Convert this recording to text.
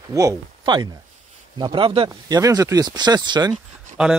Wow, fajne. Naprawdę, ja wiem, że tu jest przestrzeń, ale